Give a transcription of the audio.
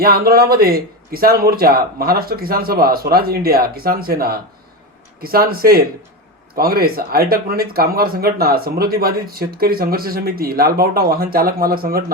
या आंदोलनामध्ये किसान मोर्चा, महाराष्ट्र किसान सभा, स्वराज इंडिया, किसान सेना, किसान सेल, काँग्रेस, आयटक प्रणित कामगार संघटना, समृद्धी बाधित शेतकरी संघर्ष समिती, लालबावटा वाहन चालक मालक संघटना.